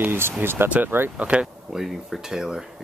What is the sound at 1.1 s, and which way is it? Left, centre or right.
Speech, right.